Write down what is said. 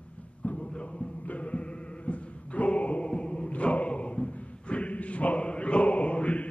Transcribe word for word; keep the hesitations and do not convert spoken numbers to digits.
Go down there, go down, preach my glory.